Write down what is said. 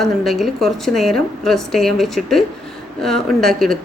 എന്നുണ്ടെങ്കിൽ കുറച്ച് നേരം റെസ്റ്റ് ചെയ്യാൻ വെച്ചിട്ട് ഉണ്ടാക്കിയെടുത്താൽ.